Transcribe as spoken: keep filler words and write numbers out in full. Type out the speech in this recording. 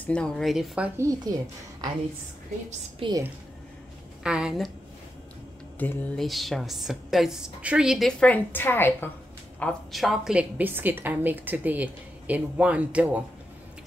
Now ready for eating, and it's crispy and delicious. There's three different type of chocolate biscuit I make today in one dough.